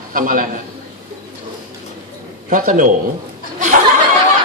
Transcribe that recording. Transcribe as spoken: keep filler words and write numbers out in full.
ทำอะไรฮะ พระโขนง